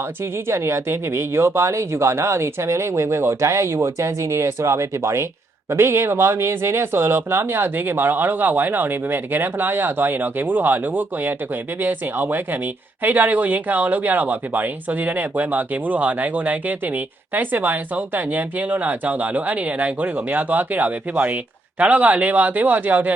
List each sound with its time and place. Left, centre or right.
0.4 s speech: right